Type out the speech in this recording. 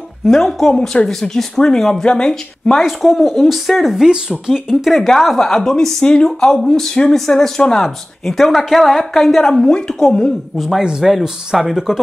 Não como um serviço de streaming, obviamente, mas como um serviço que entregava a domicílio alguns filmes selecionados. Então, naquela época ainda era muito comum, os mais velhos sabem do que eu tô